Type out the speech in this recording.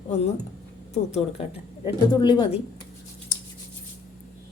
ഒന്ന് തൂത്ത് കൊടുക്കട്ടെ. 2 തുള്ളി മതി.